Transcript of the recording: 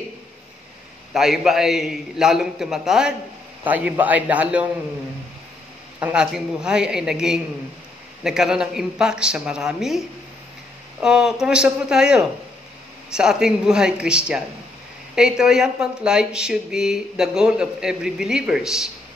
Tayo ba ay lalong tumatag? Tayo ba ay lalong ang ating buhay ay nagkaroon ng impact sa marami? O kumusta po tayo sa ating buhay Christian? A triumphant life should be the goal of every believers.